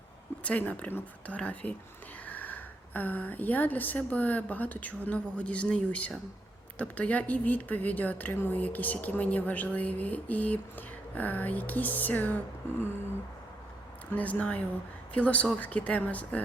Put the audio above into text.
Цей напрямок фотографії. Я для себе багато чого нового дізнаюся. Тобто я і відповіді отримую якісь, які мені важливі, і якісь, не знаю, філософські теми.